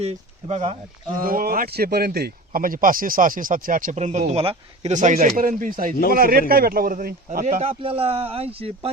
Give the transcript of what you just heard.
हे बघा, 800 पर्यंत आहे. हा, म्हणजे 500, 600, 700, 800 पर्यंत तुम्हाला इथं साईज आहे. पर्यंत बी साईज. तुम्हाला रेट काय भेटला बरं तरी रेट आता? आपल्याला 80.